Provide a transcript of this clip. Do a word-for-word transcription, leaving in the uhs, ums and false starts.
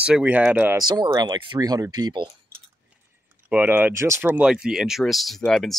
Say we had uh, somewhere around like three hundred people. But uh, just from like the interest that I've been